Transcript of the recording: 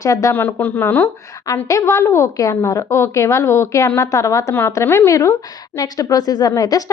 చేద్దాం అనుకుంటున్నాను అంటే వాళ్ళు ఓకే అన్నారు. ఓకే, వాళ్ళు ఓకే అన్న తర్వాత మాత్రమే మీరు నెక్స్ట్ ప్రొసీజర్ని అయితే.